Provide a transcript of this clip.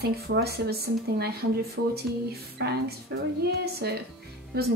I think for us it was something like 140 francs for a year, so it wasn't